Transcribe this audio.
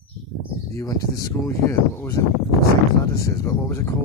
You went to the school here. What was it? St. Gladys's, but what was it called?